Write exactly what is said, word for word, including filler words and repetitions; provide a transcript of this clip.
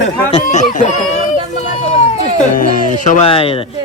সবাই।